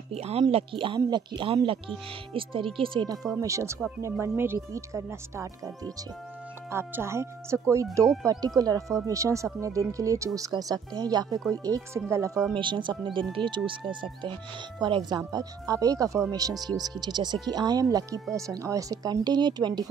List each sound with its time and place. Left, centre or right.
0.1 s speech: right